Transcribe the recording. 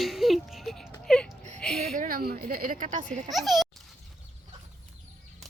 এটা ধরুন আম্মা, এটা এটা কাটা আছে, এটা কাটা।